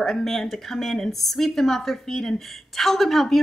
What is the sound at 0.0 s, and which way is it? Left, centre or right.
Speech, centre.